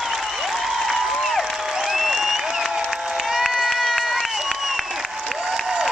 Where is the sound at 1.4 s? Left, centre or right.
Centre.